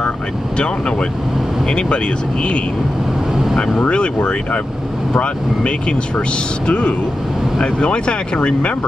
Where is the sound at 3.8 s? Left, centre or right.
Left.